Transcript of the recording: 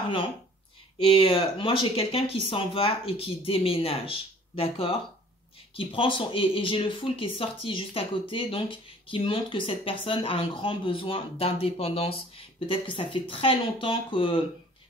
Parlant. Et moi, j'ai quelqu'un qui s'en va et qui déménage, d'accord? Qui prend son... Et j'ai le Fool qui est sorti juste à côté, donc qui montre que cette personne a un grand besoin d'indépendance. Peut-être que ça fait très longtemps que...